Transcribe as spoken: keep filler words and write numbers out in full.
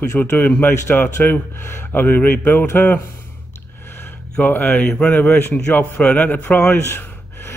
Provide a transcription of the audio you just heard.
Which we'll do in Maystar two as we rebuild her. Got a renovation job for an Enterprise.